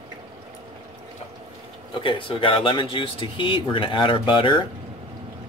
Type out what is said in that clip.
Okay, so we got our lemon juice to heat. We're going to add our butter.